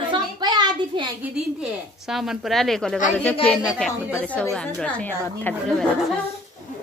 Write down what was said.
सबै आधी फ्याँकिदिन्थे। सामान पुरा लिएकोले गर्दा चाहिँ प्लेनमा फ्याँक्नु परेछ हौ। हाम्रो चाहिँ यहाँ लट्ठा धेरै भइरहेको छ।